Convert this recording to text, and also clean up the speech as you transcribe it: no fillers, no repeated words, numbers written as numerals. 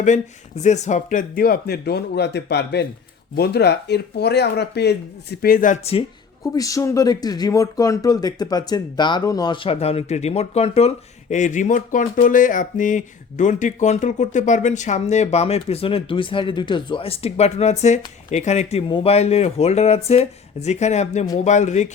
যে সফটওয়্যার দিয়েও আপনি ড্রোন উড়াতে পারবেন। বন্ধুরা, এরপরে আমরা পেয়ে পেয়ে যাচ্ছি খুবই সুন্দর একটি রিমোট কন্ট্রোল। দেখতে পাচ্ছেন দারুণ অসাধারণ একটি রিমোট কন্ট্রোল। এই রিমোট কন্ট্রোলে আপনি ড্রোনটি কন্ট্রোল করতে পারবেন। সামনে, বামে, পিছনে দুই সাইডে দুটো জয়স্টিক বাটন আছে। এখানে একটি মোবাইলের হোল্ডার আছে, যেখানে আপনি মোবাইল রেখে।